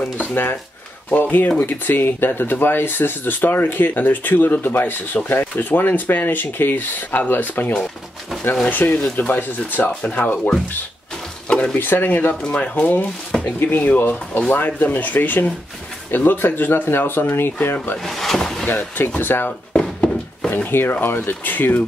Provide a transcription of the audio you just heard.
And this and that. Well, here we can see that the device, this is the starter kit, and there's two little devices, okay? There's one in Spanish in case habla español. And I'm going to show you the devices itself and how it works. I'm going to be setting it up in my home and giving you a live demonstration. It looks like there's nothing else underneath there, but you got to take this out. And here are the two.